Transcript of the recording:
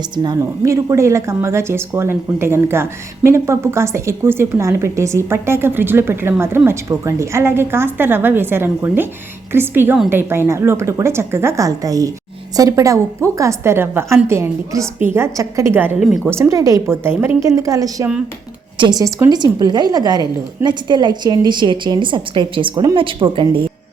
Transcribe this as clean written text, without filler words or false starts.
చేస్తున్నాను. మీరు కూడా ఇలా కమ్మగా చేసుకోవాలనుకుంటే కనుక మినప్పప్పు కాస్త ఎక్కువసేపు నానబెట్టేసి పట్టాక ఫ్రిడ్జ్లో పెట్టడం మాత్రం మర్చిపోకండి. అలాగే కాస్త రవ్వ వేశారనుకోండి, క్రిస్పీగా ఉంటాయి, పైన లోపల కూడా చక్కగా కాలుతాయి. సరిపడా ఉప్పు, కాస్త రవ్వ, అంతే అండి. క్రిస్పీగా చక్కటి గారెలు మీకోసం రెడీ అయిపోతాయి. మరి ఇంకెందుకు ఆలస్యం, చేసేసుకోండి సింపుల్గా ఇలా గారెలు. నచ్చితే లైక్ చేయండి, షేర్ చేయండి, సబ్స్క్రైబ్ చేసుకోవడం మర్చిపోకండి.